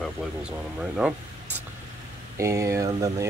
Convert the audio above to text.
Have labels on them right now. And then the